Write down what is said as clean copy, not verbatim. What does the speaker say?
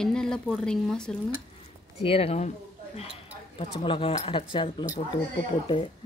என்னெல்லாம் போடுறீங்கம்மா சொல்லுங்கள். சீரகம், பச்சை மிளகா அரைச்சி அதுக்குள்ளே போட்டு உப்பு போட்டு.